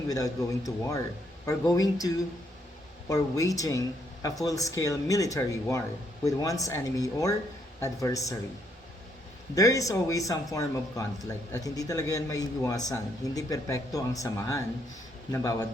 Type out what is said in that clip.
Without going to war or going to or waging a full-scale military war with one's enemy or adversary. There is always some form of conflict at hindi talaga yan maiiwasan. Hindi perpekto ang samahan ng bawat